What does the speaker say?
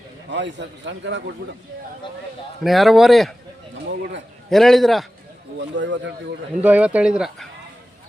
ಹಾಂ, ಈ ಸಣ್ಣ ಕರ ಕೊಟ್ಬಿಡು. ಅಣ್ಣ, ಯಾರು ಹೋರಿ? ನಮ್ಮ ಕೊಡ್ರೆ. ಏನು ಹೇಳಿದ್ರ? 1.50 ಹೇಳ್ತೀವಿ ಕೊಡ್ರಿ. 1.50 ಹೇಳಿದ್ರ.